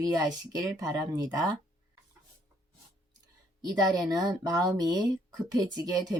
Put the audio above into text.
주의하시길 바랍니다. 이달에는 마음이 급해지게 됩니다.